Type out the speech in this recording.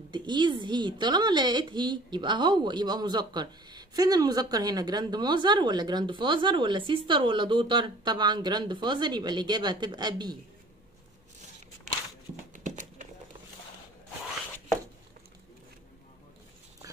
Is he. طالما لقيت he يبقى هو، يبقى مذكر. فين المذكر هنا؟ Grandmother ولا grandfather ولا sister ولا daughter؟ طبعا grandfather، يبقى الإجابة هتبقى B.